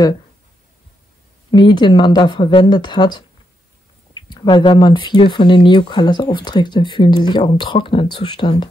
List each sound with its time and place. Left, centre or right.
1.5 s speech: centre